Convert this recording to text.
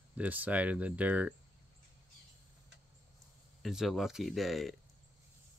This side of the dirt is a lucky day.